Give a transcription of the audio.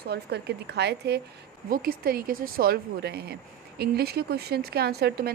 Solve करके दिखाए थे, वो किस तरीके से सॉल्व हो रहे हैं। इंग्लिश के क्वेश्चंस के आंसर तो मैंने।